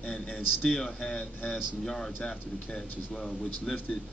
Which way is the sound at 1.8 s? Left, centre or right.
Centre.